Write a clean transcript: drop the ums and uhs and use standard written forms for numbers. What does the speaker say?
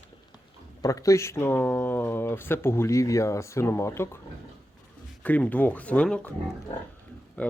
Практично все поголів'я свиноматок, крім двох свинок.